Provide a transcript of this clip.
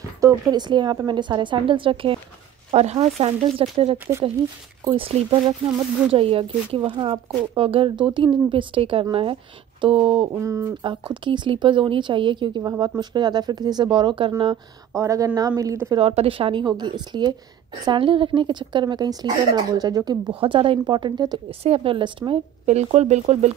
तो फिर इसलिए यहाँ पे मैंने सारे सैंडल्स रखे हैं। और हाँ, सैंडल्स रखते रखते कहीं कोई स्लीपर रखना मत भूल जाइएगा, क्योंकि वहाँ आपको अगर 2-3 दिन भी स्टे करना है तो खुद की स्लीपर्स होनी चाहिए, क्योंकि वहाँ बहुत मुश्किल जाता है फिर किसी से बोरो करना, और अगर ना मिली तो फिर और परेशानी होगी। इसलिए सैंडल रखने के चक्कर में कहीं स्लीपर ना भूल जाए, जो कि बहुत ज़्यादा इंपॉर्टेंट है। तो इसे अपने लिस्ट में बिल्कुल बिल्कुल बिल्कुल।